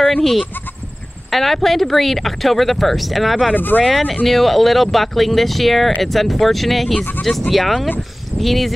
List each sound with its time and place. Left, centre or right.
1.3 s speech: centre
3.5 s speech: left
3.9 s speech: centre